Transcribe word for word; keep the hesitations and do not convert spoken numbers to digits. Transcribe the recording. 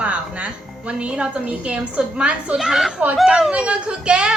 ล่านะ วันนี้เราจะมีเกมสุดมันสุดฮาริโหดกันนั่นก็คือเก